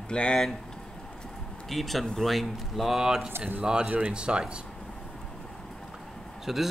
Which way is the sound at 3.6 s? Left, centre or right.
Centre.